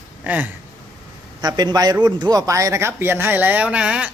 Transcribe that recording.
ถ้าเป็นวัยรุ่นทั่วไปนะครับ เปลี่ยนให้แล้วนะฮะ